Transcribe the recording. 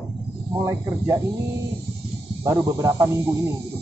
Mulai kerja ini baru beberapa minggu ini gitu.